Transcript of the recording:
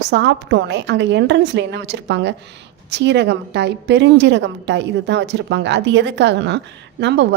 சாப்பிட்டோன்னே அங்கே என்ட்ரன்ஸில் என்ன வச்சுருப்பாங்க? சீரக மிட்டாய், பெருஞ்சீரக மிட்டாய் இது தான் வச்சுருப்பாங்க. அது எதுக்காகனா நம்ம.